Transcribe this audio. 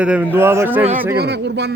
Dedemin dua başlayınca çekemem. Kurban.